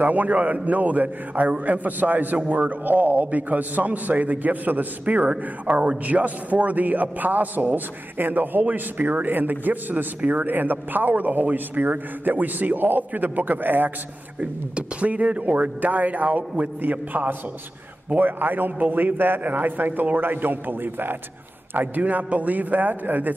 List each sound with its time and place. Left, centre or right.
0.0 s a man's voice: right
14.4 s a man's voice: right